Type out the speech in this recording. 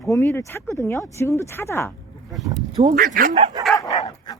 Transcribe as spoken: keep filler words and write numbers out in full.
봄이를 찾거든요. 지금도 찾아. 저기 저.